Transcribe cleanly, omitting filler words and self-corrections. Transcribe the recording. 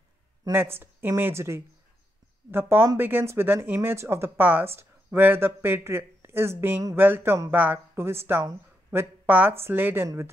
Next, imagery. The poem begins with an image of the past where the patriot is being welcomed back to his town with paths laden with